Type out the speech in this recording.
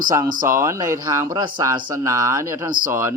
สั่งสอนในทางพระศาสนาเนี่ยท่านสอน